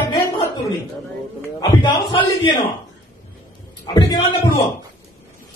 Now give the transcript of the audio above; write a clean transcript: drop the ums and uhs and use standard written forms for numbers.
නෑ මහත්තුරුනි. අපි ගාව සල්ලි තියෙනවා. අපිට ගෙවන්න පුළුවන්.